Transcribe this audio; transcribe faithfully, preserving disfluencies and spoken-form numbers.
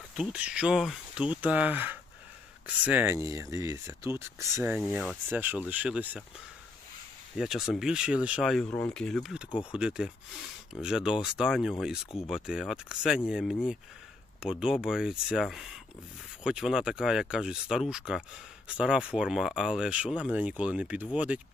Тут що? Тут а, Ксенія. Дивіться, тут Ксенія, оце що лишилося. Я часом більше лишаю гронки. Люблю такого ходити вже до останнього і скубати. От Ксенія мені подобається. Хоч вона така, як кажуть, старушка, стара форма, але ж вона мене ніколи не підводить.